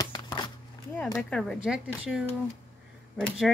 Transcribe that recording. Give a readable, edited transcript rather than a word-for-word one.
Yeah, they could have rejected you.